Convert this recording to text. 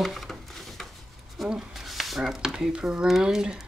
Wrap the paper around.